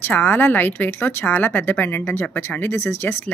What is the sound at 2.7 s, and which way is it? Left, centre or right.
Speech, left.